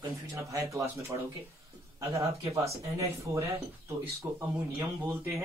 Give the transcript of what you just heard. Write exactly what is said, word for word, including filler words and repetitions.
Confusion आप higher class में पढ़ोगे। अगर आपके पास N H four है तो इसको अमोनियम बोलते हैं।